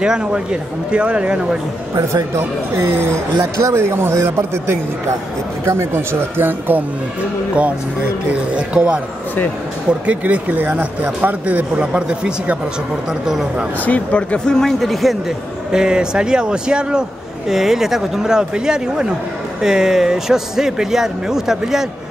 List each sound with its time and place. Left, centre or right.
0.0 s speech: centre
2.3 s speech: right
3.3 s speech: right
7.5 s speech: right
14.1 s a man's voice: centre
15.7 s speech: centre